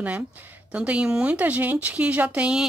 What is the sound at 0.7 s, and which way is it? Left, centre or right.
Speech, centre.